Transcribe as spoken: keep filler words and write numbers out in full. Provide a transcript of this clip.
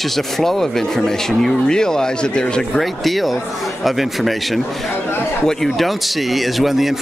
Is a flow of information. You realize that there's a great deal of information. What you don't see is when the